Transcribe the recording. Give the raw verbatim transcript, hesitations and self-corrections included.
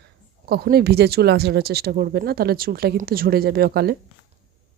কখনোই ভিজে চুল আঁচড়ানোর চেষ্টা করবেন না, তাহলে চুলটা কিন্তু ঝরে যাবে অকালে।